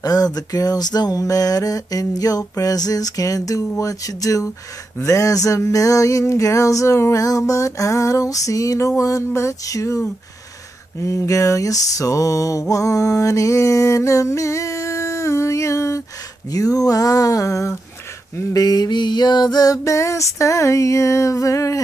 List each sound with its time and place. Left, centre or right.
0.0 s music: left
11.0 s mantra: left
16.5 s music: left
18.5 s music: left